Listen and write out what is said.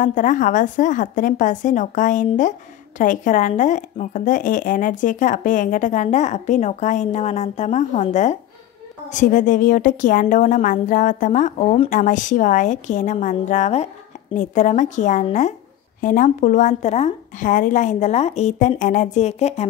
තරම් හවස 4න් පස්සේ නොකා ඉන්න try කරන්න. මොකද ඒ එනර්ජි එක අපේ ඇඟට ගන්න අපි නොකා ඉන්නවා නම් තමයි හොඳ. ශිව දෙවියෝට කියන්න ඕන මන්ත්‍රාව තමයි ඕම් නමଃ ශිවාය කියන මන්ත්‍රාව නිතරම කියන්න. එහෙනම් පුළුවන් තරම් හැරිලා ඉඳලා ඊතන් එනර්ජි එක.